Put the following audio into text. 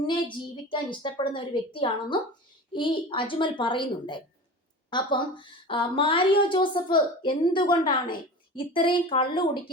ജീവിക്കാൻ ഇഷ്ടപ്പെടുന്ന ഒരു വ്യക്തിയാണെന്നും ഈ അജ്മൽ പറയുന്നുണ്ട്. അപ്പം മാരിയോ ജോസഫ് എന്തുകൊണ്ടാണ് ഇത്രയും കള്ളു കുടിക്കുന്ന?